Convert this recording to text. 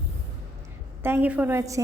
Thank you for watching.